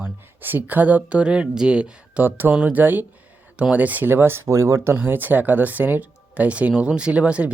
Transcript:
শিক্ষা দপ্তরের যে তথ্য অনুযায়ী তোমাদের সিলেবাস পরিবর্তন হয়েছে একাদশ শ্রেণীর, তাই সেই নতুন সিলেবাসের।